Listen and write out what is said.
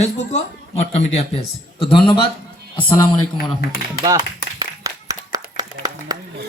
ফেসবুকও মটকা media page. তো ধন্যবাদ, আসসালামু আলাইকুম রহমতুল্লাহ। বাহ।